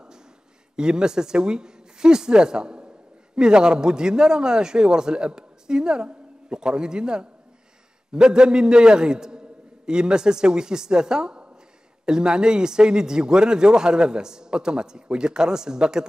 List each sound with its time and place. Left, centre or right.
0.7 s speech: centre